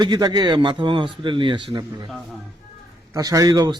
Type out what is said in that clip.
কি তাকে মাথাভাঙা হসপিটাল নিয়ে আসেন আপনারা? হ্যাঁ। তার শারীরিক অবস্থা?